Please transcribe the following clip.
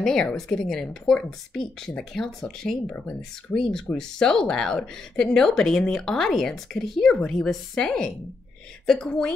Mayor was giving an important speech in the council chamber when the screams grew so loud that nobody in the audience could hear what he was saying. The queen